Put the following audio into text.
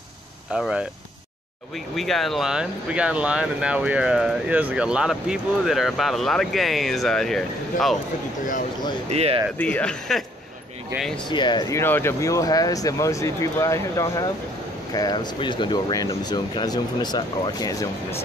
All right. We got in line. We got in line, and now we are. There's like a lot of people that are about a lot of gains out here. Oh, 53 hours late. Yeah. The gains. Yeah, you know what the mule has that most of these people out here don't have? Okay, we're just gonna do a random zoom. Can I zoom from the side? Oh, I can't zoom from the side.